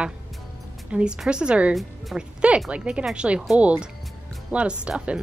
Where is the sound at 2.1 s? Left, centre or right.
Centre.